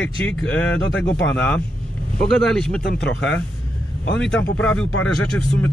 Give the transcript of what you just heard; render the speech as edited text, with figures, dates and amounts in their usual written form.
Projekcik do tego pana. Pogadaliśmy tam trochę. On mi tam poprawił parę rzeczy, w sumie.